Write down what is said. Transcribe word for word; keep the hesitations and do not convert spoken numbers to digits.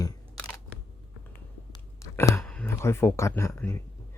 ไม่ค่อยโฟกัสนะฮะอันนี้